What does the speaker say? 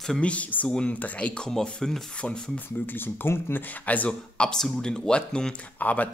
Für mich so ein 3,5 von 5 möglichen Punkten, also absolut in Ordnung, aber